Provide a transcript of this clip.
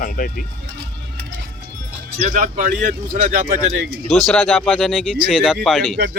सांगताय ती. छह दांत पाड़ी है, दूसरा जापा चलेगी. दूसरा जापा जनेगी, छह दांत पाड़ी.